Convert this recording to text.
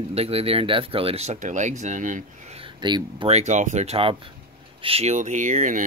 Like they're in Deathcrow, they just suck their legs in and they break off their top shield here, and